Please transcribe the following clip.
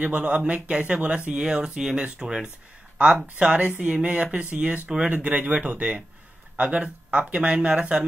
बोलो, अब मैं कैसे बोला सीए और सीएमए स्टूडेंट्स, आप सारे सीएमए या फिर CA student graduate होते हैं। अगर आपके माइंड में आ रहा है सर।